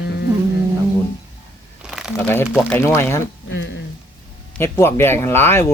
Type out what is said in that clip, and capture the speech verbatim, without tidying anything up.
ทางพุ่น แล้วก็เฮ็ดปวกไก่น้อยหั่น อืมอืม เฮ็ดปวกแดงหั่นหลาย.